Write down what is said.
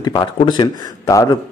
পাঠ করেছেন তার।